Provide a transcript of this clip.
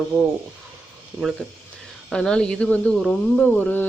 போகும் உங்களுக்கு. அதனால் இது வந்து ரொம்ப ஒரு.